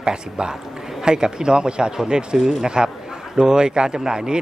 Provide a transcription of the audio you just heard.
80 บาท ให้กับพี่น้องประชาชนได้ซื้อนะครับ โดยการจำหน่ายนี้